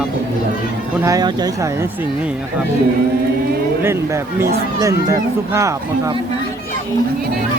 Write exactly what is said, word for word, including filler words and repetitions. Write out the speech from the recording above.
คนไทยเอาใจใส่ในสิ่งนี้นะครับ เล่นแบบมีเล่นแบบสุภาพนะครับ